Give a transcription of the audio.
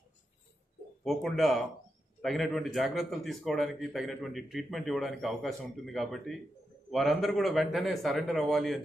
పోకుండా తగినటువంటి జాగ్రత్తలు తీసుకోవడానికి, తగినటువంటి ట్రీట్మెంట్ ఇవ్వడానికి అవకాశం ఉంటుంది. కాబట్టి వారందరూ కూడా వెంటనే సరెండర్ అవ్వాలి అని.